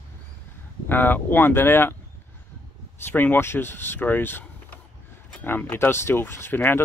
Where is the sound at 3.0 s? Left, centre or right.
Left.